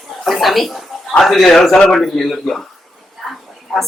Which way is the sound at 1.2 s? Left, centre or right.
Centre.